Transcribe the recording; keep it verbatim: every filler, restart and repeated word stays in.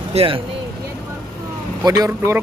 Ya. Dia dua ruko. Oh, dia dua.